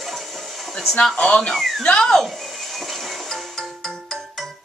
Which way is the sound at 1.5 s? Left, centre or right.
Centre.